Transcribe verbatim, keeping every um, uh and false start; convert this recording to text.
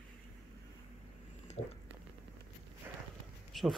شوف.